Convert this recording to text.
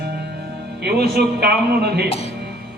એવું સુખ કામનું નથી.